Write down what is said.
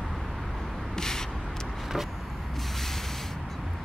(no speech)